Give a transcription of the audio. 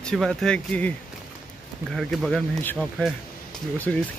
अच्छी बात है कि घर के बगल में ही शॉप है ग्रोसरीज की।